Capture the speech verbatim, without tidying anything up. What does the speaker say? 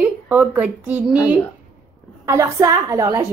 On continue. Alors, alors ça, alors là, je